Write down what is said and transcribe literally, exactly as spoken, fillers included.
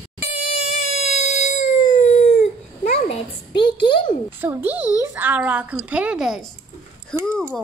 Now let's begin. So these are our competitors. Who will